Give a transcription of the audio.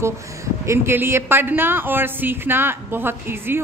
इनके लिए पढ़ना और सीखना बहुत इजी।